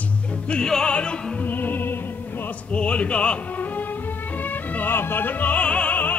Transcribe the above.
Я люблю вас, Ольга, как одна.